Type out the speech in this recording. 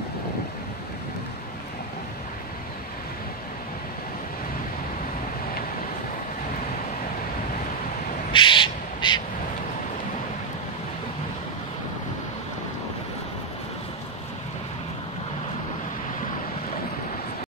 (no speech)